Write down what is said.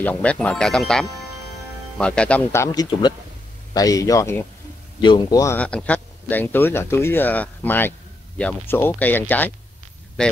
Dòng bét MK88, MK88 90 lít. Tại vì do hiện vườn của anh khách đang tưới là tưới mai và một số cây ăn trái.